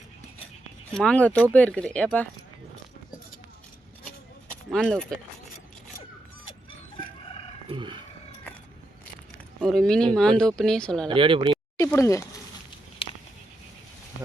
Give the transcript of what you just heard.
மாங்காய் தோப்பே இருக்குது. ஏப்பா மாந்தோப்பு, ஒரு மினி மாந்தோப்புனே சொல்லலாம். அடி அடி. பிடுங்க.